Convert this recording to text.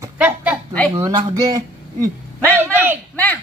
Teh, teh. Ngeunah ge. Ih. Mang, mang, mang.